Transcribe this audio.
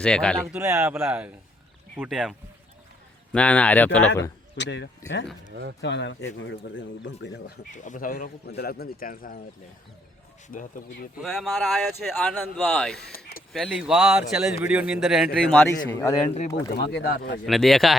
છે ખાલી. લાગતું નહીં આ પેલા ફૂટે આમ. ના ના, અરે પેલો પણ. ફૂટે હે. એક મિનિટ ઉપર બંધ કરી નાખો. આપણે સારું રાખવું. મને તો લાગતું નથી ચાન્સ આવે એટલે. દહ તો પૂરી. હવે મારા આયા છે આનંદભાઈ. પહેલી વાર ચેલેન્જ વિડીયો ની અંદર એન્ટ્રી મારી છે અને એન્ટ્રી બહુ ધમાકેદાર છે. અને દેખા.